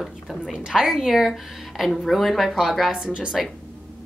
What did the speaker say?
Eat them the entire year and ruin my progress and just like